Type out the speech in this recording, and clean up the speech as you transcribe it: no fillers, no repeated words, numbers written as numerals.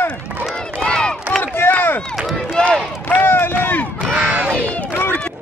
Turkiye. Mali.